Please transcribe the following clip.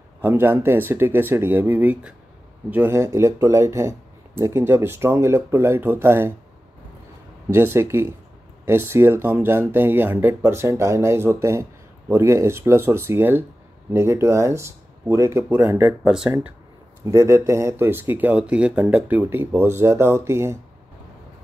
हम जानते हैं एसिटिक एसिड ये भी वीक जो है इलेक्ट्रोलाइट है, लेकिन जब स्ट्रॉन्ग इलेक्ट्रोलाइट होता है जैसे कि HCl, तो हम जानते हैं ये 100% आयनाइज होते हैं और ये H+ और Cl negative ions पूरे के पूरे 100% दे देते हैं, तो इसकी क्या होती है, कंडक्टिविटी बहुत ज़्यादा होती है।